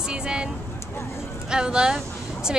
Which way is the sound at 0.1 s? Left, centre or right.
Centre.